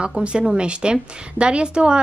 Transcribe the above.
cum se numește, dar este o